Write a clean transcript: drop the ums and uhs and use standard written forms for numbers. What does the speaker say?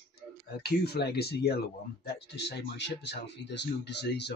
Q flag is the yellow one. That's to say my sheep is healthy, there's no disease.